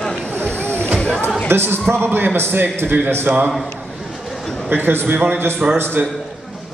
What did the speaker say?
This is probably a mistake to do this song because we've only just rehearsed it.